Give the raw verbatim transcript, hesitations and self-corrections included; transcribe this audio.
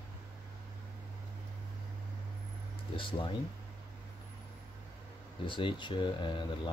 This line, this edge here, and the line.